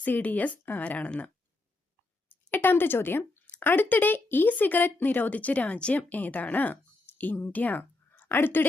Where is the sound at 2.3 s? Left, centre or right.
Left.